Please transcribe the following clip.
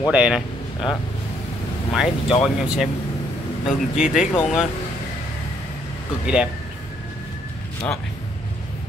Có đề này. Đó. Máy thì cho anh em xem từng chi tiết luôn á, cực kỳ đẹp. Đó.